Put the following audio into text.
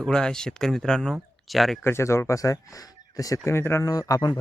एवढा आहे शेतकरी मित्रांनो, 4 एकरच्या जवळपास आहे. तर शेतकरी मित्रांनो, आपण.